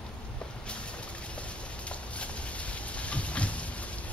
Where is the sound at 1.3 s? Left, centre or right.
Left.